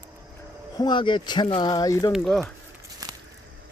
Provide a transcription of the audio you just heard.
홍화개체나 이런 거.